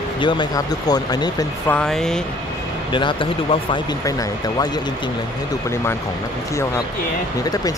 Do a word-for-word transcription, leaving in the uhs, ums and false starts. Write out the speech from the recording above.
เยอะไหมครับทุกคน อันนี้เป็น flight เดี๋ยวนะครับจะให้ดูว่า flight บินไปไหน แต่ว่าเยอะจริงๆเลย ให้ดูปริมาณของนักท่องเที่ยวครับ นี่ก็จะเป็น